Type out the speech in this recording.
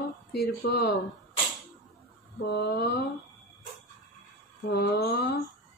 फिर ब, ब, भ।